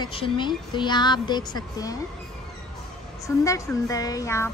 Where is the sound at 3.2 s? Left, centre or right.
Centre.